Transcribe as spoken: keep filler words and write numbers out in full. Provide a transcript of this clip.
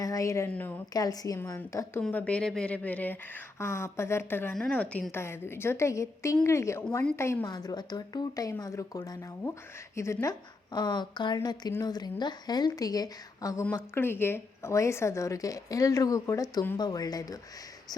Iron, calcium ಅಂತ ತುಂಬ ಬೇರೆ ಬೇರೆ ಬೇರೆ ಪದಾರ್ಥಗಳನ್ನು ನಾವು ತಿಂತಾಯಿದ್ವಿ. ಜೊತೆಗೆ ತಿಂಗಳಿಗೆ ಒನ್ ಟೈಮ್ ಆದರೂ ಅಥವಾ ಟೂ ಟೈಮ್ ಆದರೂ ಕೂಡ ನಾವು ಇದನ್ನು ಕಾಳನ್ನ ತಿನ್ನೋದ್ರಿಂದ ಹೆಲ್ತಿಗೆ ಹಾಗೂ ಮಕ್ಕಳಿಗೆ, ವಯಸ್ಸಾದವ್ರಿಗೆ ಎಲ್ರಿಗೂ ಕೂಡ ತುಂಬ ಒಳ್ಳೆಯದು. ಸೊ.